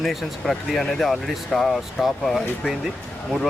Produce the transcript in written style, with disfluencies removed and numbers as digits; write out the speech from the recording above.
Nominations ప్రక్రియ అనేది already stop అయిపోయింది. 3.